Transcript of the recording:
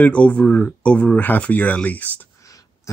Over half a year at least.